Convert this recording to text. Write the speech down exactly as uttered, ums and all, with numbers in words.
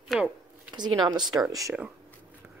No, because, you know, I'm the star of the show.